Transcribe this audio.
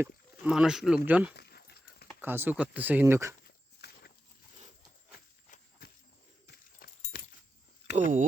মানুষ লোকজন কাজও করতেছে কিন্তু। ও।